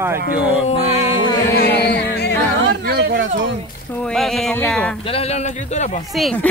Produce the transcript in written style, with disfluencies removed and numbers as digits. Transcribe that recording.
Ay, Dios mío. Rompió el corazón. Váyase conmigo. ¿Ya le salieron la escritura, pa? Sí.